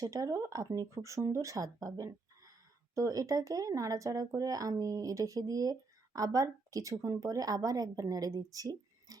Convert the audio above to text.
সেটারও আপনি খুব সুন্দর স্বাদ পাবেন। তো এটাকে নাড়াচাড়া করে আমি রেখে দিয়ে আবার কিছুক্ষণ পরে আবার একবার নেড়ে দিচ্ছি।